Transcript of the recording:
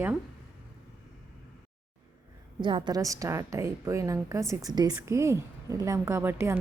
జాతర స్టార్ట్ అయిపోయినాక 6 డేస్కి వెళ్ళాం కాబట్టి.